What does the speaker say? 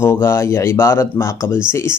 होगा या इबारत माकबल से।